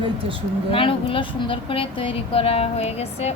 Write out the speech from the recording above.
নাড়ুগুলো সুন্দর করে তৈরি করা হয়ে গেছে।